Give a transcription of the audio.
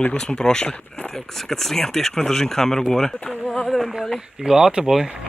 Koliko smo prošli. Brate, evo kad snimam, teško ne držim kameru gore. Glava da me boli. I glava te boli?